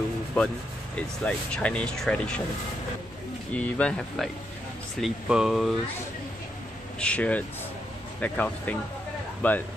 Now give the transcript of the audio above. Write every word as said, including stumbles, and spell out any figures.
Burn. It's like Chinese tradition. You even have like slippers, shirts, that kind of thing. But.